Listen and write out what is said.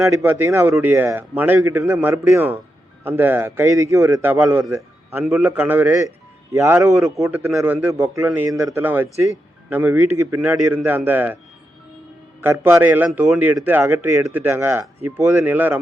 பின்னாடி பார்த்தீங்கன்னா அவருடைய மனைவி கிட்ட இருந்து மறுபடியும் அந்த கைதிக்கு ஒரு தபால் வருது. அன்புள்ள கணவரே, யாரோ ஒரு கூட்டத்தினர் வந்து பொக்லன் இயந்திரத்தெல்லாம் வச்சு நம்ம வீட்டுக்கு பின்னாடி இருந்த அந்த கற்பாறையெல்லாம் தோண்டி எடுத்து அகற்றி எடுத்துட்டாங்க. இப்போது நிலம்.